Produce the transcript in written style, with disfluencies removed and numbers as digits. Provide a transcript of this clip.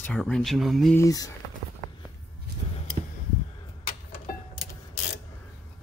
Start wrenching on these.